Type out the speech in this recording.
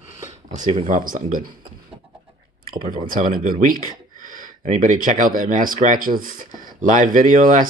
I'll see if we can come up with something good. Hope everyone's having a good week. Anybody check out that Mass Scratches live video last